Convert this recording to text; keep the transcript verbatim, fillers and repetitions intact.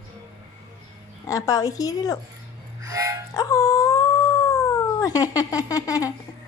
อ่ะเป่าอีกทีดิลูก โอ้โห